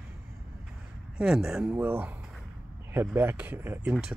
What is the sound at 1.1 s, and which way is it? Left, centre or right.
Speech, centre.